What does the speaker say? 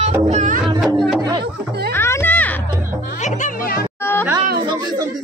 आओ ना। एकदम।